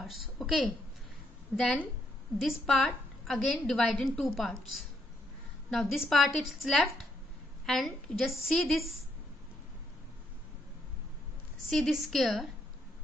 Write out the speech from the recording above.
Okay, then this part again divide in two parts. Now this part is left, and just see this square.